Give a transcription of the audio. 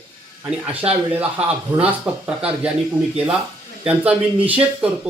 आणि अशा वेळेला हा घृणास्पद प्रकार ज्यांनी कुणी केला त्यांचा मी निषेध करतो.